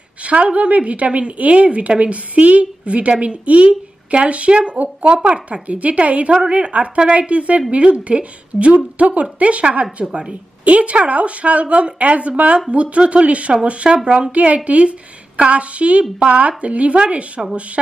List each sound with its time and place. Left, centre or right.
0.2 s a woman's voice: right
16.4 s a woman's voice: right